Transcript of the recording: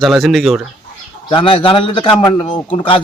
জানাইছেন নাকি ওরে? জানাইলে তো কাম কোনো কাজ।